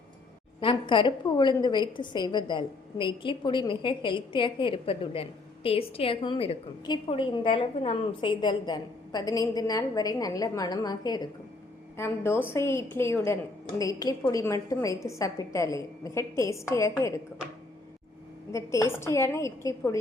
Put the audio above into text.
நாம் கருப்பு உளுந்து வைத்து செய்வதால் இந்த இட்லி பொடி மிக ஹெல்த்தியாக இருப்பதுடன் டேஸ்டியாகவும் இருக்கும். இட்லி பொடி இந்த அளவு நாம் செய்தால்தான் 15 நாள் வரை நல்ல மணமாக இருக்கும். நாம் தோசை இட்லியுடன் இந்த இட்லி பொடி மட்டும் வைத்து சாப்பிட்டாலே மிக டேஸ்டியாக இருக்கும். இந்த டேஸ்டியான இட்லி பொடி.